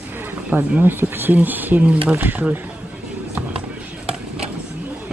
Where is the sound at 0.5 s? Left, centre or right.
Right.